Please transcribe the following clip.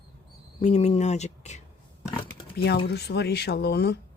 Mini minnacık bir yavrusu var, inşallah onu.